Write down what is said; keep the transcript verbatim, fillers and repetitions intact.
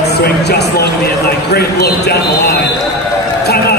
Swing just long in the end line. Great look down the line. Timeout.